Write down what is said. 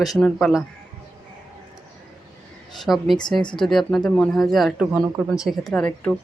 পরিবেশনের পালা। সব মিক্স হয়ে গেছে। যদি আপনাদের মনে হয় যে আরেকটু ঘন করবেন, সেক্ষেত্রে আরেকটু।